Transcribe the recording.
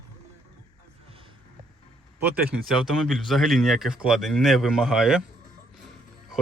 По техніці автомобіль взагалі ніяких вкладень не вимагає.